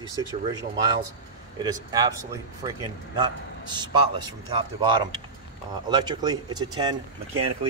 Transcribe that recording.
Original miles. It is absolutely freaking not spotless from top to bottom. Electrically, it's a 10. Mechanically,